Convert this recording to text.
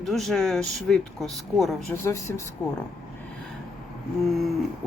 Дуже швидко, скоро, вже зовсім скоро.